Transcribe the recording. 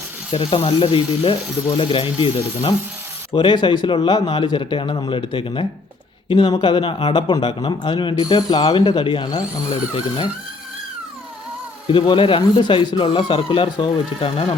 ചിരട്ട നല്ല രീതിയിൽ ഇതുപോലെ ഗ്രൈൻഡ് ചെയ്തെടുക്കണം. ഒരേ സൈസിലുള്ള 4 ചിരട്ടയാണ് നമ്മൾ എടുത്തേക്കുന്നത്. ഇനി നമുക്കതിന് അടപ്പുണ്ടാക്കണം. അതിന് വേണ്ടിയിട്ട് പ്ലാവിന്റെ തടിയാണ് നമ്മൾ എടുത്തേക്കുന്നത്. ഇതുപോലെ 2 സൈസിലുള്ള സർക്കുലർ സോ വെച്ചിട്ടാണ്.